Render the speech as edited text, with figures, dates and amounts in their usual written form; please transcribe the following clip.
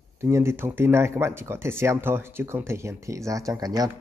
Tuy nhiên thì thông tin này các bạn chỉ có thể xem thôi chứ không thể hiển thị ra trang cá nhân.